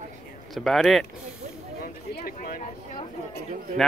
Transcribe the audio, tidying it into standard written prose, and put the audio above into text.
That's about it.